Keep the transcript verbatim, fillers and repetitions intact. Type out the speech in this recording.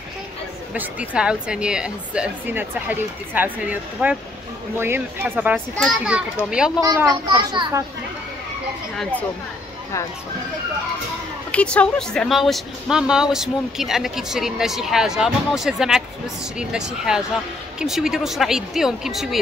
باش ديتها عاوتاني، هز هزينا التحاليل وديتها عاوتاني للطبيب. المهم حسب راسي fatiguée، قلت لهم يلا ولا نخرجوا صافي. ها أنتم ها أنتم ما كيتشاوروش زعما واش ماما واش ممكن انك تشري لنا شي حاجة، ماما واش هزا معاك فلوس تشري لنا شي حاجة. كيمشيو يديروا شرع يديهم، كيمشيو.